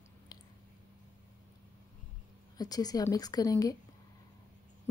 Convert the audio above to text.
अच्छे से आप मिक्स करेंगे।